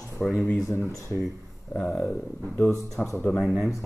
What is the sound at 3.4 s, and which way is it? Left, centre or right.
Speech, centre.